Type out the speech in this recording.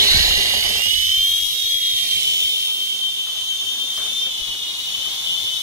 (no speech)